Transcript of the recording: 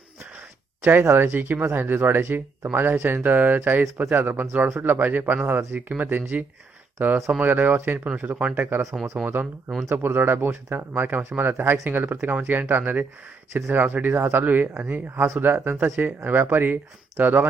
40,000ची किंमत सांगितली जोड्याची. तर माझ्या ह्याच्यानंतर 40-35 हजारपर्यंत जोडा सुटला पाहिजे. 50,000ची किंमत त्यांची. तर समोर गेल्यावर चेंज पण होऊ शकतो. कॉन्टॅक्ट करा समोर समोर जाऊन. उंचपूर जोडा बघू शकता. मार्क्या मला हा एक सिंगल, प्रत्येक कामाची गॅरंटी राहणार आहे. शेतीच्या कामासाठी हा चालू आहे आणि हा सुद्धा त्यांचाच आहे आणि व्यापारी आहे. तर दोघांनी.